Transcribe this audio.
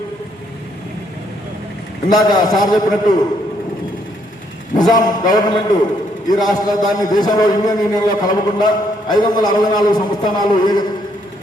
ఇందాక సార్ చెప్పినట్టు నిజాం గవర్నమెంట్ ఈ రాష్ట్ర దాన్ని దేశంలో ఇండియన్ యూనియన్లో కలవకుండా 564 సంస్థానాలు.